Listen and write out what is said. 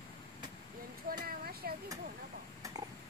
Yog ntshua no muab xyaw kiag rau no pom.